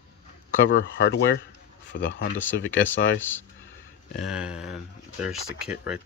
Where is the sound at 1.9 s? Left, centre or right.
Left.